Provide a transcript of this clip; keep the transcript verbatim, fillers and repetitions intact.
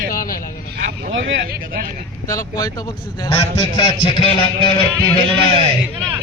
त्याला कोयता बक्षीस द्यायला. मातीचा चिखल अंगावरती झालेला आहे.